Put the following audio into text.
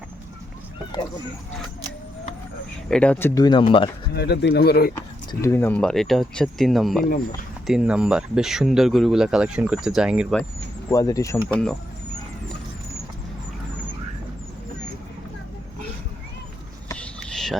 এটা হচ্ছে 2 নাম্বার। এটা 2 নম্বর। ওই। 2 নাম্বার। এটা হচ্ছে 3 নাম্বার। 3 নম্বর। 3 নাম্বার। বেশ সুন্দর গরুগুলো কালেকশন করছে জাহাঙ্গীর ভাই, কোয়ালিটি সম্পন্ন।